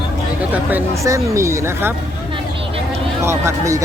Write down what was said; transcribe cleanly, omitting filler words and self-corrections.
นี่ก็จะเป็นเส้นหมี่นะครับ อ๋อผัดหมี่